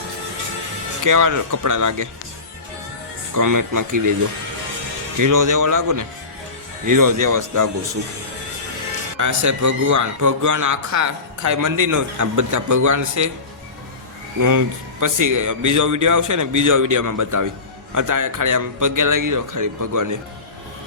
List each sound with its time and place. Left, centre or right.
1.0 s a man's voice: right
3.3 s a man's voice: right
5.1 s a man's voice: right
9.1 s a man's voice: right
15.0 s a man's voice: right